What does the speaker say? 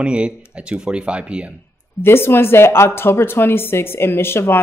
28th at 2:45 p.m. This Wednesday, October 26th, in Miss Siobhan